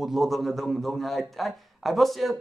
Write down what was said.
Do mňa, aj proste.